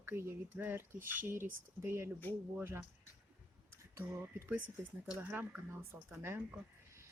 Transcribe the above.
Є відвертість, щирість, де є любов Божа, то підписуйтесь на телеграм-канал Салтаненко.